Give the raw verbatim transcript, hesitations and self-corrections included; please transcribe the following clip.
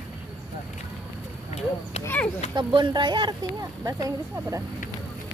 Kebun raya artinya bahasa Inggrisnya apa dah?